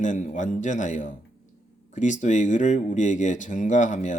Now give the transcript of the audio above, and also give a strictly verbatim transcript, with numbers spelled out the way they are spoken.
완전하여 그리스도의 의를 우리에게 전가하며.